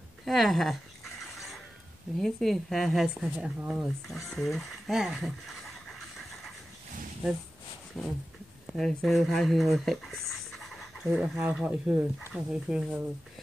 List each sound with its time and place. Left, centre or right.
0.2 s a sound: centre
2.1 s speech: centre
3.2 s speech: centre
3.7 s speech: centre
4.3 s pant: centre
8.0 s speech: centre
11.1 s speech: centre
11.6 s speech: centre